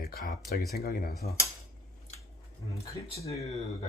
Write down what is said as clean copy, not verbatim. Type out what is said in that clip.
갑자기 생각이 나서 크림치즈가.